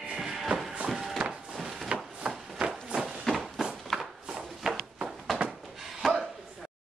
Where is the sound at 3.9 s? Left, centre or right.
Centre.